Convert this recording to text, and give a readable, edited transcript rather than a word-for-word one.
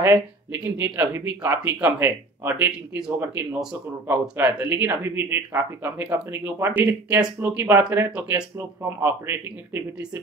है, लेकिन डेट अभी भी काफी कम है और डेट इंक्रीज होकर के 900 करोड़ का हो चुका है, लेकिन अभी भी डेट काफी कम है कंपनी के ऊपर। फिर कैश फ्लो की बात करें तो cash flow from operating activity से।